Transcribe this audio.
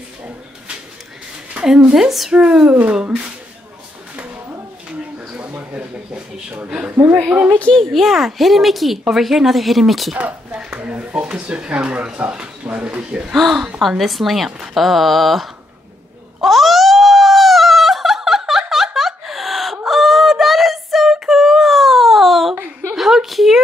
In this room. There's one more hidden Mickey I can show you. One more hidden Mickey? Yeah, hidden Mickey. Over here, another hidden Mickey. Oh, and then focus your camera on top, right over here. On this lamp. Oh! Oh, that is so cool! How cute!